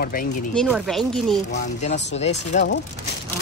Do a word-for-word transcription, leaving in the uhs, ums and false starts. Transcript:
وأربعين جنيه. اتنين وأربعين جنيه. وعندنا السداسي ده اهو.